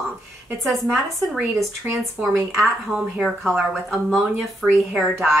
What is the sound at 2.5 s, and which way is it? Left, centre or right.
A woman's voice, centre.